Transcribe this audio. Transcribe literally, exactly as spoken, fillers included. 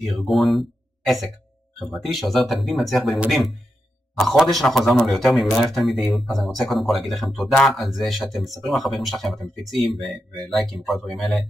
ארגון עסק חברתי שעוזר תלמידים להצליח בלימודים. החודש אנחנו עזרנו ליותר מ-מאה אלף תלמידים, אז אני רוצה קודם כל להגיד לכם תודה על זה שאתם מספרים לחברים שלכם, ואתם מפיצים ולייקים וכל הדברים האלה.